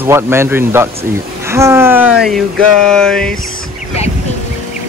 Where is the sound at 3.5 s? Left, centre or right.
Centre.